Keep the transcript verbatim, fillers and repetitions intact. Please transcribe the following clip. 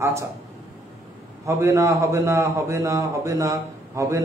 আচ্ছা, হবে না, হবে না, হবে না, হবে না, হবে।